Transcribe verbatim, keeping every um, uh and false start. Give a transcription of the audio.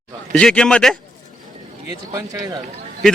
हिची किंमत आहे? याची पंचेचाळीस हजार. किती?